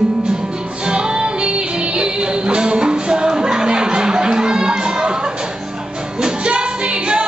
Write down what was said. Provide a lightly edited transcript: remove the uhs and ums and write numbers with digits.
We don't need you. No, we don't need you. We just need your.